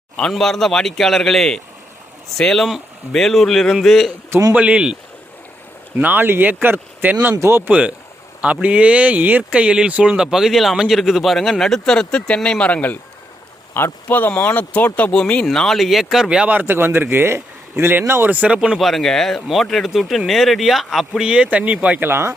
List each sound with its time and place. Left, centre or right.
0.2 s speech: centre
4.5 s speech: centre
6.0 s speech: right
7.3 s speech: right
7.7 s speech: right; by 13.0 s left
13.7 s speech: left
15.1 s speech: centre
15.4 s speech: centre
16.6 s speech: right
18.4 s speech: centre
18.8 s speech: centre
21.1 s speech: centre
22.1 s speech: right